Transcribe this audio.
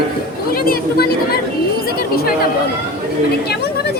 তুমি যদি একটুখানি তোমার মিউজিকের বিষয়টা বলো, মানে কেমনভাবে।